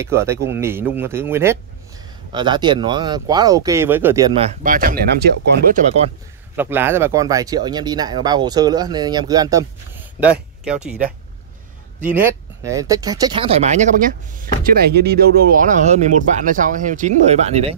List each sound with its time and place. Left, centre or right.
0.0 s speech: centre
4.4 s speech: right
6.5 s speech: centre
12.1 s speech: centre